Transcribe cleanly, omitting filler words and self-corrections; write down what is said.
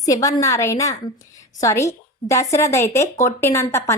శివన్నారాయణ దశరథ్ అయితే కొట్టినంత పని.